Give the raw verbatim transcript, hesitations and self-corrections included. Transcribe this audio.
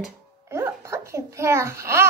I'm not punching her head.